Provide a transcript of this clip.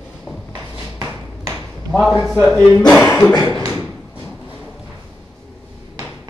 Матрица L0.